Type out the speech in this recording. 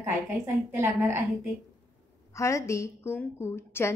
काय काय साहित्य लागणार आहे ते. हळदी, कुंकू, चंदन.